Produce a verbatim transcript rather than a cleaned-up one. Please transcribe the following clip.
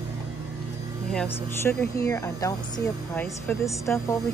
You have some sugar here. I don't see a price for this stuff over